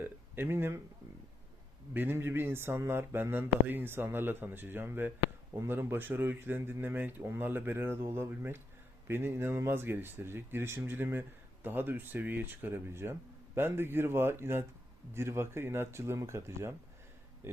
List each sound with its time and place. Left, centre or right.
0.0 s speech: right
1.9 s speech: right